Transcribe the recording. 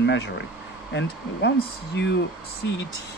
Measure it. And once you see it.